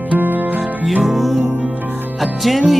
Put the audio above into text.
You, I.